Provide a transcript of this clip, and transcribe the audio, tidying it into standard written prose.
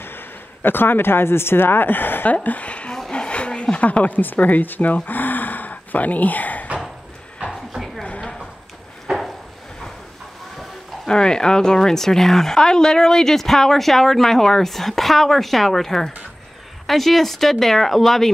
Acclimatizes to that. What? How inspirational. How inspirational. Funny. I can't grab that. All right, I'll go rinse her down. I literally just power showered my horse. Power showered her. And she just stood there loving